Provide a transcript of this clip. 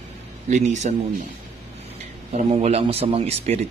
Linisan muna. Para mawala ang masamang espiritu.